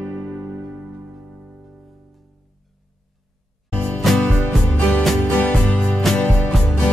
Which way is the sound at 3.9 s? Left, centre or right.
Centre.